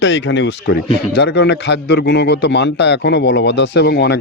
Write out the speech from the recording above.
এখানে ইউজ করি, যার কারণে খাদ্যের গুণগত মানটা এখনো বলবৎ আছে এবং অনেক।